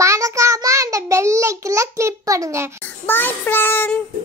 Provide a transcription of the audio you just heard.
மறக்காம அந்த bell ஐக்கன்ல click பண்ணுங்க. Bye friend.